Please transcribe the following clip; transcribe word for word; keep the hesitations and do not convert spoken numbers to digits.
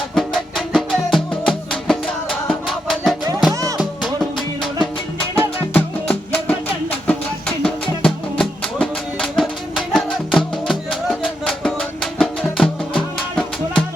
పెట్టింది పేరు సుంకిశాల మా పల్లెటూరు. పోరు వీరుల చిందిన రక్తం ఎర్ర జెండకు అద్దిండు తిలకం. పోరు వీరుల చిందిన రక్తం ఎర్ర జెండకు అందిన తిలకం. ఆనాడు కులాలు.